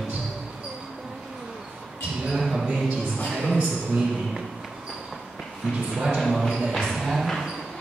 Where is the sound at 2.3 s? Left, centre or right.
Centre.